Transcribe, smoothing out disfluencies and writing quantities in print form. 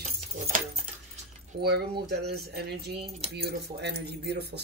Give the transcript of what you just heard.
Scorpio. Whoever moved out of this energy, beautiful energy, beautiful.